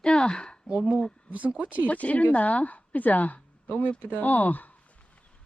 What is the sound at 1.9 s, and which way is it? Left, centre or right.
Speech, left.